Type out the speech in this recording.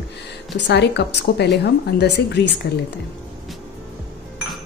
तो सारे कप्स को पहले हम अंदर से ग्रीस कर लेते हैं।